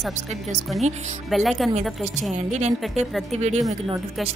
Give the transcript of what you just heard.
Subscribe చేసుకొని bell icon మీద press చేయండి. నేను పెట్టే ప్రతి వీడియో మీకు నోటిఫికేషన్.